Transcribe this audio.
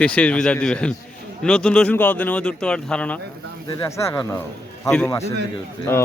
শেষ বিদায় দিবেন। নতুন রসুন কতদিনের মধ্যে উঠতে পারে ধারণা? দেরি আছে এখনো, ফাল্গুন মাসের দিকে উঠবে।